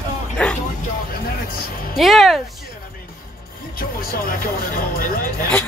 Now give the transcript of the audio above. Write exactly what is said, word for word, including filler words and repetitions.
Yes. I mean, you totally saw that going in the hallway, right?